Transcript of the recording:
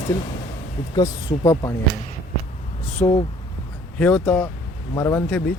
असतील, इतकं सुपर पाणी आहे. सो हे होतं मरवंथे बीच.